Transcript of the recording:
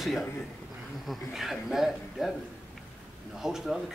Out there. You got Matt and Devin and a host of other.